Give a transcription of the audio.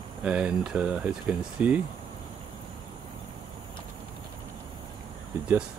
And as you can see, it just